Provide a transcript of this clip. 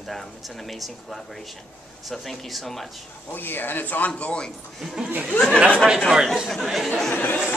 It's an amazing collaboration. So thank you so much. Oh yeah, and it's ongoing. That's right, George.